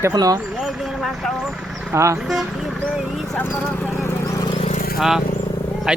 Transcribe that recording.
Tiffin? ఏం చేయమంటావు? ఈ సంబరం.